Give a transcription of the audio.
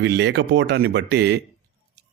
లేకపోవటాన్ని బట్టే.